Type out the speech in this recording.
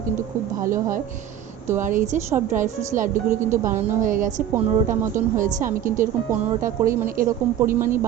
কিন্তু খুব ভালো হয়। তো আর এই যে সব ড্রাই ফ্রুটস লাড্ডুগুলো কিন্তু বানানো হয়ে গেছে, 15টা মতন হয়েছে। আমি কিন্তু এরকম 15টা করেই মানে এরকম পরিমাণই।